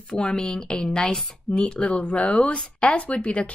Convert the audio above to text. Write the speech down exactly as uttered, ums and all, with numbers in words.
forming a nice, neat little rose, as would be the